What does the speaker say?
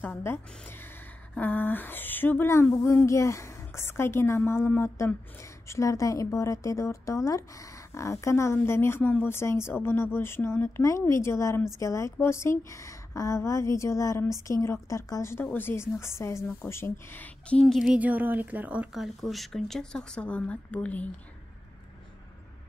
Shu bilan bugungi qisqagina ma'lumotim shulardan iborat edi, o'rtoqlar. Kanalimda mehmon bo'lsangiz, obuna bo'lishni unutmang, videolarimizga layk bosing va videolarimiz kengroq tarqalishida o'zingizni hissangizni qo'shing. Keyingi videoroliklar orqali ko'rishguncha sog' salomat bo'ling.